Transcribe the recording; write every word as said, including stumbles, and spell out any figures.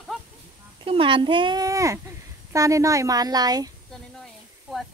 คือหมานแท้ ตาน้อยๆหมานหลาย ตัวน้อยๆหัว